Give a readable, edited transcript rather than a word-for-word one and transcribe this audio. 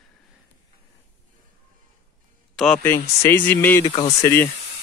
Top, hein? 6,5 de carroceria.